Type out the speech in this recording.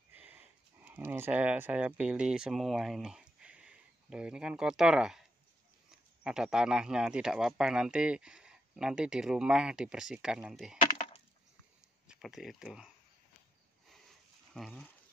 Ini saya pilih semua ini. Loh, ini kan kotor ah. Ada tanahnya, tidak apa-apa, nanti di rumah dibersihkan nanti. Seperti itu.